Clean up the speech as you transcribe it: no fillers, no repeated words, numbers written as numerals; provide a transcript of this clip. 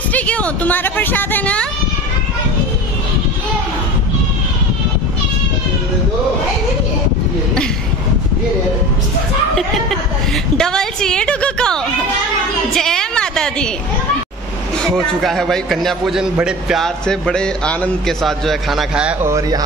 क्यों, तुम्हारा प्रसाद है ना? डबल चाहिए टुकु को। जय माता दी। हो चुका है भाई कन्या पूजन, बड़े प्यार से बड़े आनंद के साथ जो है खाना खाया। और यहाँ।